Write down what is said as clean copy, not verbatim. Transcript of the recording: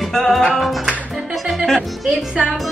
Go! It's